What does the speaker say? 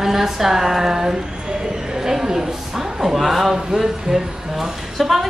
Nasa 10 years. Ah, wow. Good, good. No? So, paano